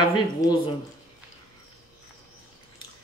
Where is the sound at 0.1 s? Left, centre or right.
Centre.